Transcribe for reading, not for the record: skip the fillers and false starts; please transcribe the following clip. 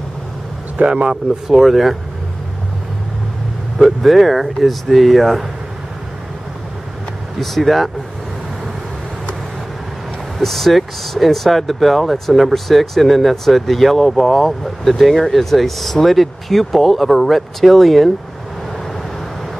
This guy mopping the floor there. But there is the, you see that? The 6 inside the bell, that's the number 6, and then that's the yellow ball. The dinger is a slitted pupil of a reptilian.